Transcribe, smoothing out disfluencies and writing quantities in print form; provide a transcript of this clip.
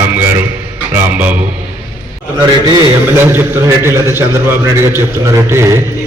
గారు, రాంబాబు చెప్తున్నారేటి, ఎమ్మెల్యే చెప్తున్నారేటి, లేదా చంద్రబాబు నాయుడు గారు చెప్తున్నారేటి?